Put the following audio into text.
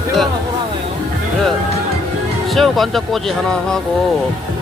네. 예. 새우 관자꼬지 하나 하고.